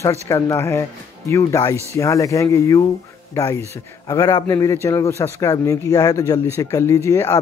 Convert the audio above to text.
Search करना है UDISE, यहाँ लिखेंगे यूडाइस। अगर आपने मेरे चैनल को सब्सक्राइब नहीं किया है तो जल्दी से कर लीजिए। आप।